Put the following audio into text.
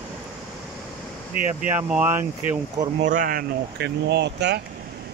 Lì abbiamo anche un cormorano che nuota.